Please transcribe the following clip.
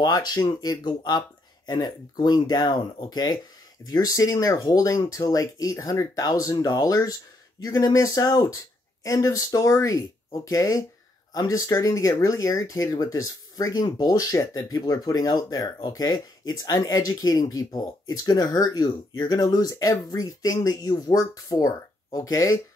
Watching it go up and it going down, okay? If you're sitting there holding till like $800,000, you're going to miss out. End of story, okay? I'm just starting to get really irritated with this frigging bullshit that people are putting out there, okay? It's uneducating people. It's going to hurt you. You're going to lose everything that you've worked for, okay?